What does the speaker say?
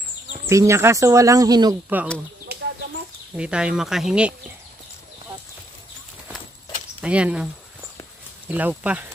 Pinya kaso walang hinog pa oh. Hindi tayo makahingi. Ayan oh. Hilaw pa.